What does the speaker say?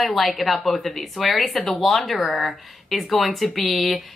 I like about both of these? So I already said the Wanderer is going to be